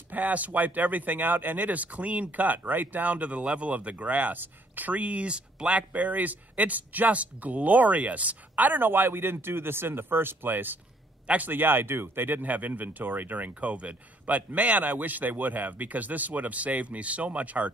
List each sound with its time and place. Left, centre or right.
0.1 s speech: right
11.2 s a man's voice: right
11.5 s speech: right
13.6 s speech: right
14.2 s speech: right